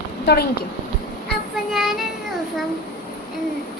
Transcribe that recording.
തുടങ്ങിക്കോ. അപ്പൊ ഞാനൊരു ദിവസം.